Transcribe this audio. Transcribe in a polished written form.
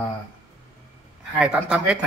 288S này.